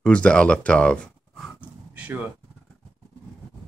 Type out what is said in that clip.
Who's the Aleph Tav? Yeshua.